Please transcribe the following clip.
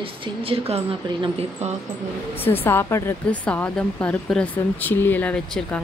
செஞ்சுருக்காங்க அப்படின்னு நம்ம போய் பார்க்க போகிறோம். ஸோ சாப்பிட்றதுக்கு சாதம், பருப்பு ரசம், சில்லி எல்லாம் வச்சுருக்காங்க.